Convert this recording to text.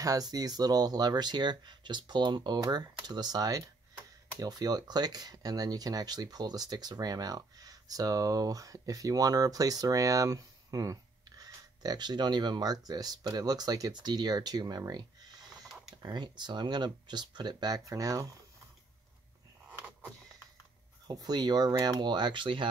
Has these little levers here. Just pull them over to the side. You'll feel it click, and then you can actually pull the sticks of RAM out. So if you want to replace the RAM, they actually don't even mark this, but it looks like it's DDR2 memory. Alright, so I'm gonna just put it back for now. Hopefully your RAM will actually